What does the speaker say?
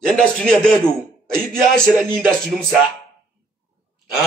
Yɛn industry no yɛ dead o. Ayi biara hyɛ ne industry no mu saa.